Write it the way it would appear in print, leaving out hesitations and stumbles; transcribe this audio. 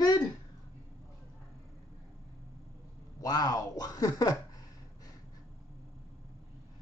Wow.